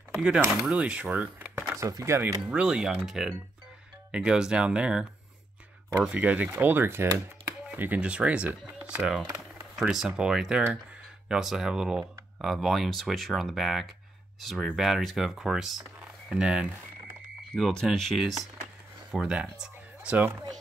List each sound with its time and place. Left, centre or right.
0.1 s speech: centre
1.8 s speech: right
2.0 s speech: right
2.4 s speech: centre; by 7.1 s right
8.0 s speech: centre
9.2 s a sound: right
9.8 s speech: centre
17.5 s speech: centre
19.5 s a sound: centre